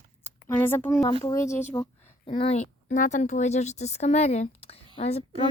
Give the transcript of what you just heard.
Ale zapomniałam powiedzieć, bo no i Nathan powiedział, że to jest z kamery. Ale zapomniałam.